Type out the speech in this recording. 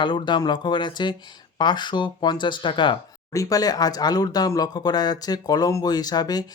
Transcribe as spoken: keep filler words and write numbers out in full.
আলুর দাম লক্ষ্য করা যাচ্ছে পাঁচশো পঞ্চাশ টাকা। হরিপালে আজ আলুর দাম লক্ষ্য করা যাচ্ছে কলম্বো হিসাবে।